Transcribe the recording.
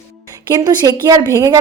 কিন্তু সে কি আর ভেঙে গেল?